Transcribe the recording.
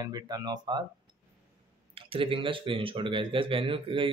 We turn off our three finger screenshot, guys. Guys, when you